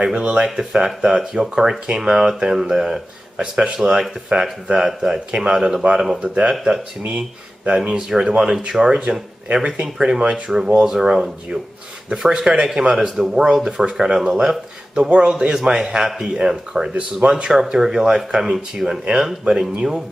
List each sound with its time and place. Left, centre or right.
0.0 s speech: right
0.5 s speech: centre
6.2 s speech: right; by 19.7 s centre